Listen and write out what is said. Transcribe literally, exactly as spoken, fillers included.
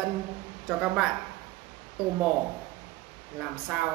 Cho các bạn tô màu làm sao.